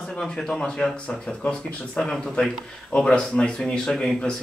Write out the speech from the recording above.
Nazywam się Tomasz Jaksa-Kwiatkowski. Przedstawiam tutaj obraz najsłynniejszego